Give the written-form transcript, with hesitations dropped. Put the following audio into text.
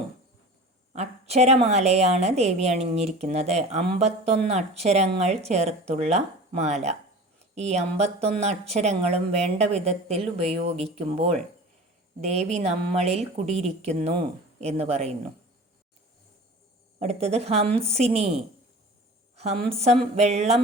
അക്ഷരമാലയാണ് ദേവി അണിഞ്ഞിരിക്കുന്നത്. 51 അക്ഷരങ്ങൾ ചേർത്തുള്ള മാല. ഈ 51 അക്ഷരങ്ങളും വേണ്ട വിധത്തിൽ ഉപയോഗിക്കുമ്പോൾ ദേവി നമ്മളിൽ കുടിയിരിക്കുന്നു എന്ന് പറയുന്നു. അടുത്തത് ഹംസിനി. ഹംസം വെള്ളം.